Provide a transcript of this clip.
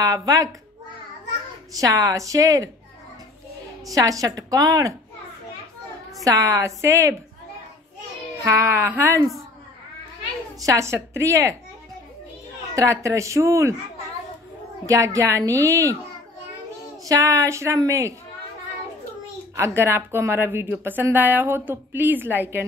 वक, शा शेर, शा षटकोण, सा सेब, हा हंस, शा क्षत्रिय, त्रा त्रिशूल, ज्ञा ज्ञानी, शा श्रमिक। अगर आपको हमारा वीडियो पसंद आया हो तो please like and.